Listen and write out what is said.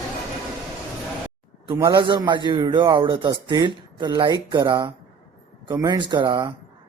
तुम्हाला जर माझे व्हिडिओ आवडत असतील तर लाईक करा, कमेंट्स करा.